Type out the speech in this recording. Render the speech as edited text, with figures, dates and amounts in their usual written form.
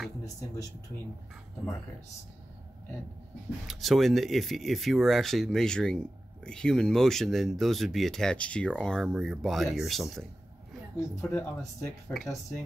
We can distinguish between the markers. And so if you were actually measuring human motion, then those would be attached to your arm or your body or something. Yeah. We put it on a stick for testing.